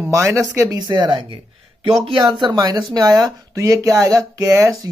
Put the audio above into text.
Minus के 20,000 आएंगे। क्योंकि आंसर माइनस में आया तो ये क्या आएगा, कैश।